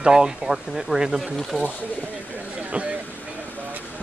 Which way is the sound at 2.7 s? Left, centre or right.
Right.